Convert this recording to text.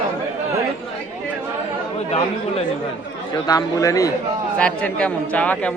ওই দামই বলেনি ভাই। কেউ দাম বলেনি। চাচ্ছেন কেমন, চাওয়া কেমন?